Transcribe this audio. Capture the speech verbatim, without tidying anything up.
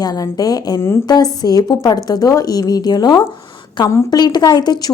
అంటే ఎంతసేపు పడుతుందో ఈ వీడియోలో కంప్లీట్గా అయితే చూ.